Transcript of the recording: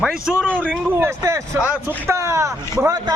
Mysuru ring ರಸ್ತೆ ಸುತ್ತ ಬೃಹತ್.